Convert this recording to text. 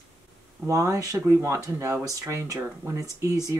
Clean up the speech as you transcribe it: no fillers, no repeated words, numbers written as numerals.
Why should we want to know a stranger when it's easier